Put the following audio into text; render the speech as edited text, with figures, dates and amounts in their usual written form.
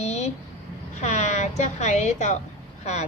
ข่าจะไคร้เจ้า ข่า